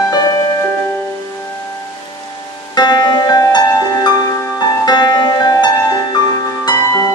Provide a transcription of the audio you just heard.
(no speech)